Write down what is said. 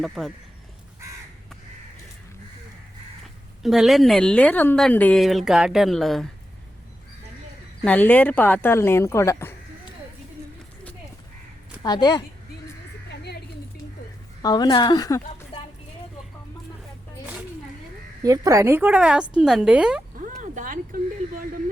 ఉండపోదు. భలే నెల్లేరు ఉందండి వీళ్ళ గార్డెన్లో. నల్లేరు పాతాలు నేను కూడా. అదే అవునా? ఏ ప్రణి కూడా వేస్తుందండి. దానికి.